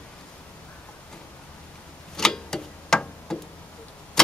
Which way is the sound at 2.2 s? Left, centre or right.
Centre.